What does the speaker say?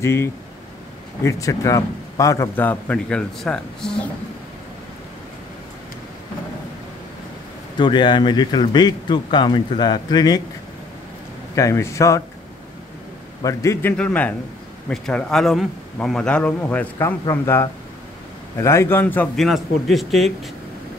Etc. Part of the medical science. Today I am a little bit to come into the clinic. Time is short. But this gentleman, Mr. Alam, Muhammad Alam, who has come from the Raiganj of Dinajpur district.